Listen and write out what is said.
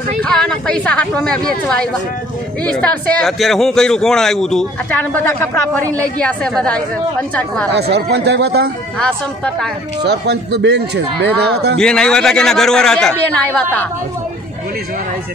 ખાવાના પૈસા હાટો મેં વેચવા આવ્યા. વિસ્તાર છે. અત્યારે શું કર્યું? કોણ આવ્યું હતું? અત્યારે બધા કપડા ભરીને લઈ ગયા છે બધા પંચાયત વાળા. સરપંચ આવ્યા હતા? હા, સંપત. સરપંચ તો બેન છે, બેન આવ્યા હતા. બેન આવ્યા હતા કે એના ઘરવાળા હતા? બેન આવ્યા હતા.